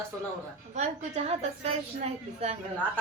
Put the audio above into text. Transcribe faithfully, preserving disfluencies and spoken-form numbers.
असतो नवरा. बायकोच्या हातात काहीच नाही ते सांगा. आता.